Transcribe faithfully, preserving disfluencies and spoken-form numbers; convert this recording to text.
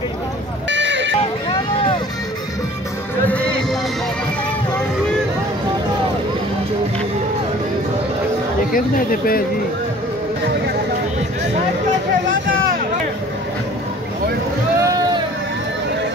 ये कितने दे पे जी?